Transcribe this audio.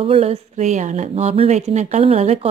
കുറവുള്ള ഒരു സ്ത്രീയാണ്, നോർമൽ വെയിറ്റിനേക്കാളും വളരെ.